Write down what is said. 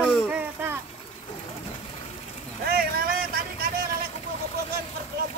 Hei, lele tadi kade lele kumpul-kumpulkeun per kelompok.